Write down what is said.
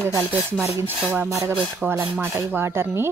కలిపేసి మరగబెట్టుకోవాలన్నమాట ఈ వాటర్ని.